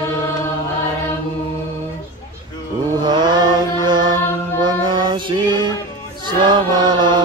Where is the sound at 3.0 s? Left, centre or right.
Centre.